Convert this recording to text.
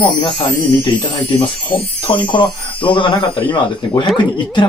も皆さんに見ていただいています。本当にこの動画がなかったら今はですね、500人いってな